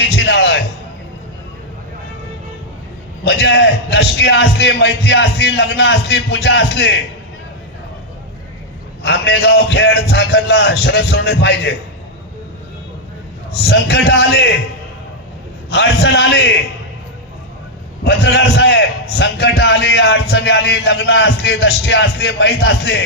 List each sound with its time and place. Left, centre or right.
0.2 s music: left
3.2 s a man's voice: left
9.0 s a man's voice: left
13.6 s a man's voice: left
15.7 s a man's voice: left
18.0 s a man's voice: left